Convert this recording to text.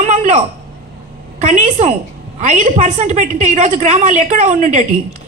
గ్రామంలో కనీసం 5% పెట్టింటే ఈరోజు గ్రామాలు ఎక్కడో ఉండుండేటి.